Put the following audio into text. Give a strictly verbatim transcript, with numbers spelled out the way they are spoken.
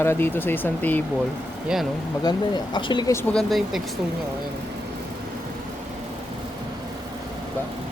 Para dito sa isang table. Yan oh, maganda. Actually guys, maganda yung texture niya oh. Ayan oh. Diba?